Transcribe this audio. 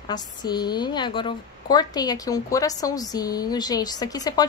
Assim, agora eu cortei aqui um coraçãozinho, gente. Isso aqui você pode